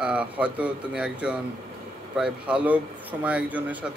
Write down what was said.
হয়তো তুমি একজন প্রায় ভালো সময় একজনের সাথে।